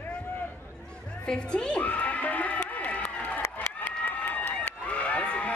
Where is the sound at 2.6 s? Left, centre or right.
Left.